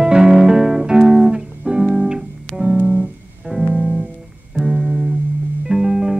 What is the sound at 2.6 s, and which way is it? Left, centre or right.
Music, right.